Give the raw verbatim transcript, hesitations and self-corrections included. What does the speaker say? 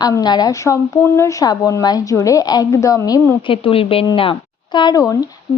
আপনারা সম্পূর্ণ শ্রাবণ মাস জুড়ে একদমই মুখে তুলবেন না, কারণ।